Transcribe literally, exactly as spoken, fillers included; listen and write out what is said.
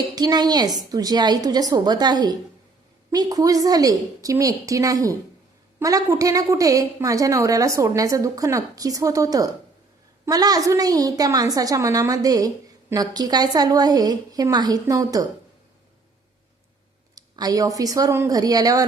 एकटी नाही आहेस, तुझी आई तुझ्यासोबत आहे. मी खुश झाले की मी एकटी नाही. मला कुठे ना कुठे माझ्या नवऱ्याला सोडण्याचं दुःख नक्कीच होत होतं. मला अजूनही त्या माणसाच्या मनामध्ये नक्की काय चालू आहे हे माहीत नव्हतं. आई ऑफिसवरून घरी आल्यावर.